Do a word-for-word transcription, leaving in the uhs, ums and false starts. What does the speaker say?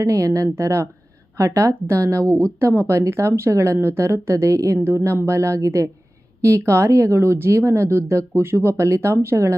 ನಂತರ ಹಠಾತ್ ದಾನವು ಉತ್ತಮ ಫಲಿತಾಂಶಗಳನ್ನು ತರುತ್ತದೆ ಎಂದು ನಂಬಲಾಗಿದೆ. ಈ ಕಾರ್ಯಗಳು ಜೀವನದುದ್ದಕ್ಕೂ ಶುಭ ಫಲಿತಾಂಶಗಳನ್ನು.